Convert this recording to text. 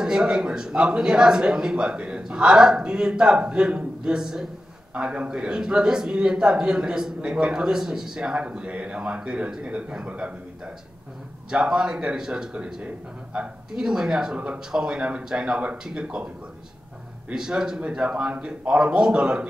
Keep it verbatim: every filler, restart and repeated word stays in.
एक एक मिनट, अपने के छै। हम नीक बात कहि रहल छी। भारत विविधता भेल देश छै। अहाँके हम कहि रहल छी, ई प्रदेश विविधता भेल देश प्रदेश नहि छै। से अहाँके बुझाइए ने, हम अहाँके कहि रहल छी ने एकर केहन बड़का विविधता छै। जापान एकटा रिसर्च करै छै आ तीन महीनासँ लऽ कऽ छओ महीनामे चाइना ओकरा ठीके कॉपी कऽ दै छै। रिसर्चमे जापानके अरबों डॉलरके।